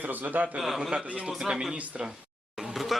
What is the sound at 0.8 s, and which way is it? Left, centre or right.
Speech, centre.